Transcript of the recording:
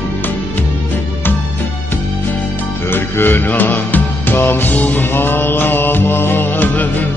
Terkenang kampung halaman.